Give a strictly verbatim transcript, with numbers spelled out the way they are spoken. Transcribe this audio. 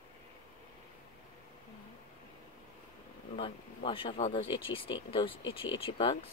Wash off all those itchy sting, those itchy, itchy bugs.